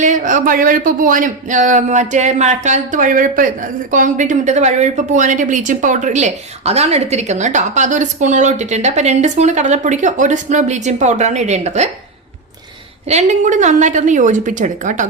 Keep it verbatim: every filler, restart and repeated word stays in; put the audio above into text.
വഴുവഴുപ്പ് പോകാനും മറ്റേ മഴക്കാലത്ത് വഴുവഴുപ്പ്, കോൺക്രീറ്റ് മുറ്റത്ത് വഴുവഴുപ്പ് പോകാനായിട്ട് ബ്ലീച്ചിങ് പൗഡർ ഇല്ലേ, അതാണ് എടുത്തിരിക്കുന്നത് കേട്ടോ. അപ്പോൾ അതൊരു സ്പൂണോളം ഇട്ടിട്ടുണ്ട്. അപ്പോൾ രണ്ട് സ്പൂൺ കടലപ്പൊടിക്ക് ഒരു സ്പൂൺ ബ്ലീച്ചിങ് പൗഡറാണ് ഇടേണ്ടത്. രണ്ടും കൂടി നന്നായിട്ടൊന്ന് യോജിപ്പിച്ചെടുക്കുക കേട്ടോ.